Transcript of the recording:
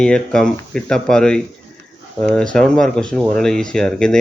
இயக்கம், கிட்டப்பார்வை, 7 mark question ஓரளவு ஈஸியாக இருக்குது. இந்த.